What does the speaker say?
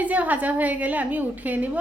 যে ভাজা হয়ে গেলে আমি উঠিয়ে নিব।